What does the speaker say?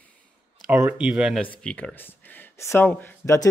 or even speakers. So that